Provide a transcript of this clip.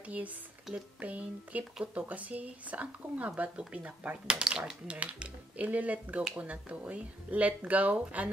This lip paint. Keep ko to kasi saan ko nga ba to pinapartner-partner? Ili-let go ko na to eh. Let go. And